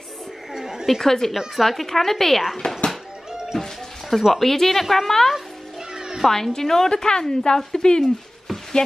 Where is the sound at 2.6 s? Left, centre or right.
Left.